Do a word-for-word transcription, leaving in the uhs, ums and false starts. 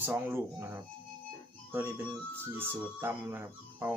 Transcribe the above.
สองลูกนะครับ ตัวนี้เป็นคีย์สูตรต่ำนะครับ เป่า